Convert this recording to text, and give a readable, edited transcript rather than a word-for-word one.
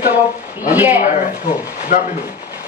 Yes. Alright, come. That me know.